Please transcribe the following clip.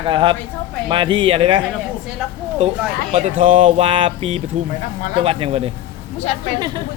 ครับ มาที่อะไรนะ เสลภู ตุปตทวาปีปทุมจังหวัดยังวะเนี่ย ผู้ฉันไป